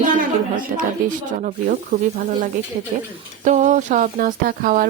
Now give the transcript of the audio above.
শুটকির ভর্তাটা বেশ জনপ্রিয়, খুবই ভালো লাগে খেতে। তো সব নাস্তা খাওয়ার।